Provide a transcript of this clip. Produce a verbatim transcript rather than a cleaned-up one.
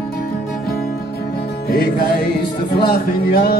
Ik hijs de vlag in jou.